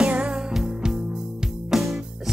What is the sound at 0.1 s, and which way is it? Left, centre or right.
Music, centre.